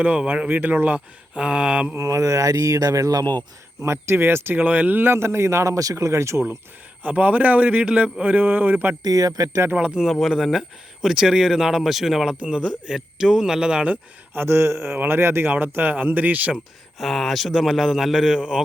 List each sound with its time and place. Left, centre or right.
0.0 s a man's voice: right
0.9 s speech: centre
2.0 s speech: right
3.8 s a man's voice: right
4.5 s a man's voice: right
5.1 s a man's voice: right
7.0 s a man's voice: right
9.0 s speech: right
9.7 s speech: centre
10.0 s speech: centre
12.3 s speech: centre
13.9 s a man's voice: right
17.0 s speech: centre
18.3 s speech: centre